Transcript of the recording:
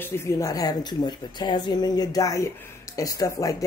If you're not having too much potassium in your diet and stuff like that.